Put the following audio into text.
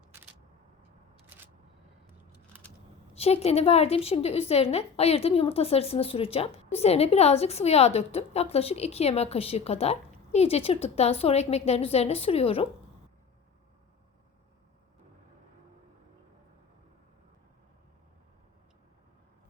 Şeklini verdim. Şimdi üzerine ayırdığım yumurta sarısını süreceğim. Üzerine birazcık sıvı yağ döktüm. Yaklaşık 2 yemek kaşığı kadar. İyice çırptıktan sonra ekmeklerin üzerine sürüyorum.